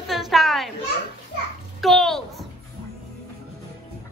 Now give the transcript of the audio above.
This time. Goals.